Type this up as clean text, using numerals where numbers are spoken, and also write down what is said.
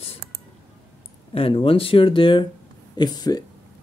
And once you're there, if